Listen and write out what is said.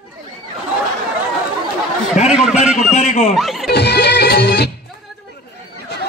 Very good, very good, very good.